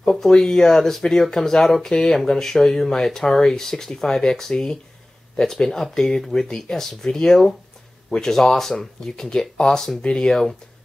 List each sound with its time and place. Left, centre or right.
0.0 s speech: centre